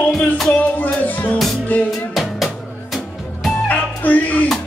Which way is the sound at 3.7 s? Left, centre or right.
Left.